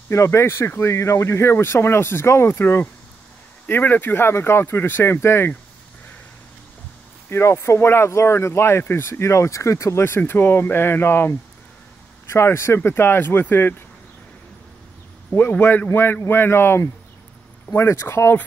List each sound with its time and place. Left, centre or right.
0.1 s speech: left
7.2 s speech: left
15.5 s speech: left